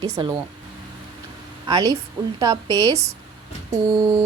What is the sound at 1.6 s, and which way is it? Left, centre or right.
Speech, centre.